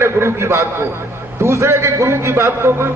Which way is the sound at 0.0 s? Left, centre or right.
Right.